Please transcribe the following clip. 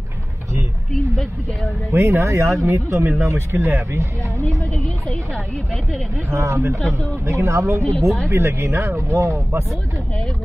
जी। 3 बज गए ऑलरेडी। वही ना, याक मीट तो मिलना मुश्किल है अभी। नहीं, मगर ये सही था, ये बेहतर है ना। हाँ बिल्कुल, लेकिन आप लोगों को भूख भी लगी ना, वो बस। वो तो है।